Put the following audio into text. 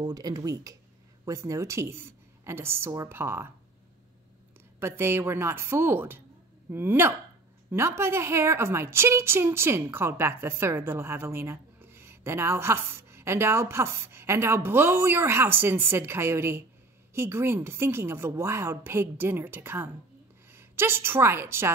And weak, with no teeth and a sore paw. But they were not fooled. No, not by the hair of my chinny chin chin, called back the third little javelina. Then I'll huff and I'll puff and I'll blow your house in, said Coyote. He grinned, thinking of the wild pig dinner to come. Just try it, shouted.